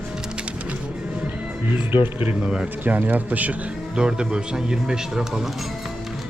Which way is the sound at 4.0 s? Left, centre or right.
Right.